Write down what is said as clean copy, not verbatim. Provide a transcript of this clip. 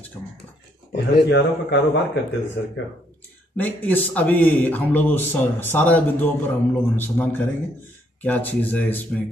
का मामला। हथियारों का कारोबार करते थे सर क्या? नहीं, इस अभी हम लोग उस सारा बिंदुओं पर हम लोग अनुसंधान करेंगे, क्या चीज़ है इसमें।